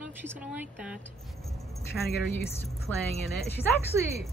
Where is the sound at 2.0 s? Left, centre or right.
Centre.